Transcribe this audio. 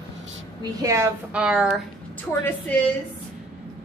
We have our tortoises.